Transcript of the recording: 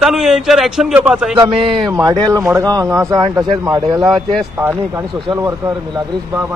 हेचेर action घेवपाक जाय. आमी माडेल मडगांव हांगा आसा आनी तशेंच माडेलाचे स्थानीक आनी सोशल वर्कर मिलाग्रीस बाब.